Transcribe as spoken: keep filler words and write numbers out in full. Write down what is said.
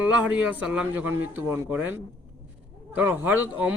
আলাইহি সাল্লাম যখন মৃত্যুবরণ করেন, তখন হযরত।